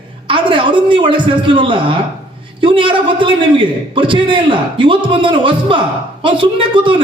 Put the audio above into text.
ಆದ್ರೆ ಅವ್ರನ್ನ ನೀವು ಒಳಗೆ ಸೇರಿಸ್ಲಿಲ್ಲಲ್ಲ. ಇವನು ಯಾರೋ ಗೊತ್ತಿಲ್ಲ ನಿಮಗೆ, ಪರಿಚಯನೇ ಇಲ್ಲ. ಇವತ್ತು ಬಂದವನು ಹೊಸ್ಬ, ಅವ್ನು ಸುಮ್ಮನೆ ಕೂತವನೆ.